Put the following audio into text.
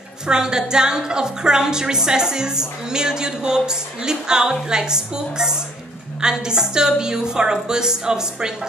From the dank of cramped recesses, mildewed hopes leap out like spooks and disturb you for a burst of spring.